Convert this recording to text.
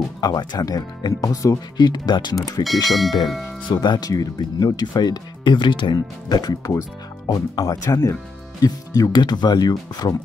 Our channel and also hit that notification bell so that you will be notified every time that we post on our channel. If you get value from